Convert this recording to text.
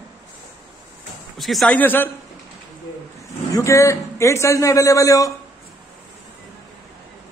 उसकी साइज है sir UK 8 size में अवेलेबल है वो।